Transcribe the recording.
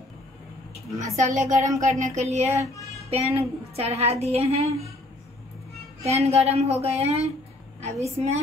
मसाले गरम करने के लिए पैन चढ़ा दिए हैं। पैन गरम हो गए हैं। अब इसमें।